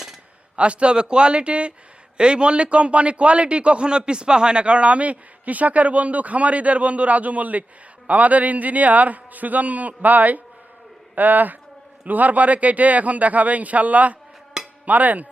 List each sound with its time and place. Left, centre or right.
0.5 s a man's voice: right